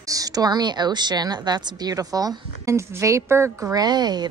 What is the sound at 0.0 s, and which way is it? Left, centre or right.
A woman's voice, centre.